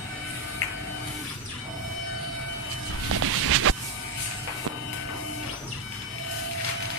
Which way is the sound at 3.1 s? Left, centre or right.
Right.